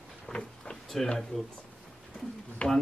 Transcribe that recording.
Two notebooks. One.